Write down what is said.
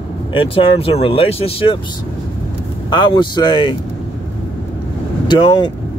In terms of relationships, I would say don't